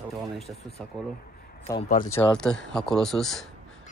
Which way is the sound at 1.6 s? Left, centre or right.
Centre.